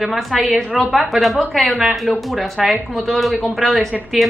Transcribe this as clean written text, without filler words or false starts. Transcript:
Que más hay es ropa, pero tampoco es que haya una locura, o sea, es como todo lo que he comprado de septiembre.